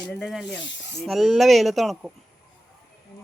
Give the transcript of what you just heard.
നല്ല വെയിലത്ത് ഉണക്കും.